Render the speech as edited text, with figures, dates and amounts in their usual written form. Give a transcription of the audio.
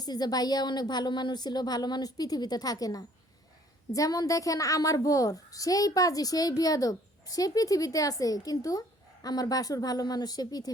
যে ভাইয়া অনেক ভালো মানুষ ছিল, ভালো মানুষ পৃথিবীতে থাকে না। যেমন দেখেন আমার বর সেই পাজি, সেই বিয়াদব, সে পৃথিবীতে আছে, কিন্তু আমার বাসুর ভালো মানুষ, সে পৃথিবী।